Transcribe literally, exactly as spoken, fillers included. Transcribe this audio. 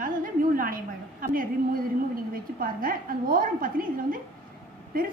அது வந்து மியூல் நாணயம் ஆகிடும். அப்படியே ரிமூவ் ரிமூவ் நீங்கள் வச்சு பாருங்கள். அது ஓரம் பார்த்தீங்கன்னா இதில் வந்து பெருசு.